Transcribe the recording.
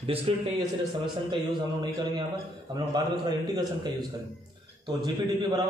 Discrete नहीं है, सिर्फ समेशन का यूज़ हम लोग नहीं करेंगे यहाँ पर, हम लोग बाद में थोड़ा इंटीग्रेशन का यूज़ करेंगे। तो GPDP बराबर।